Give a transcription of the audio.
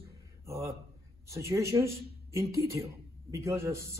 situations in detail, because